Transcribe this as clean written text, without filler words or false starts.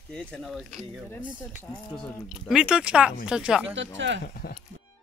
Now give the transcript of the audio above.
केही छैन, अब यही हो। मिठो छ, छ, छ। मिठो छ।